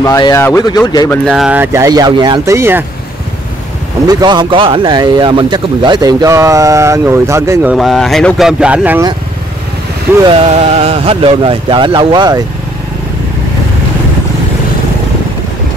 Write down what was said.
Mời quý cô chú anh chị mình chạy vào nhà anh Tý nha. Không biết có không có ảnh này mình chắc có mình gửi tiền cho người thân, cái người mà hay nấu cơm cho ảnh ăn á. Chứ hết đường rồi, chờ ảnh lâu quá rồi.